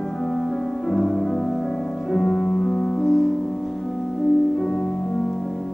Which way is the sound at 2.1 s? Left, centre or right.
Centre.